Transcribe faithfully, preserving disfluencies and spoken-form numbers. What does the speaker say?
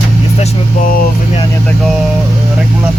Jesteśmy po wymianie tego regulatora.